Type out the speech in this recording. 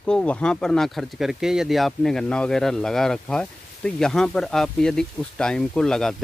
को वहाँ पर ना खर्च करके यदि आपने गन्ना वगैरह लगा रखा है तो यहाँ पर आप यदि उस टाइम को लगाते।